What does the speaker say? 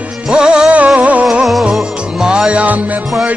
ओ माया में पड़।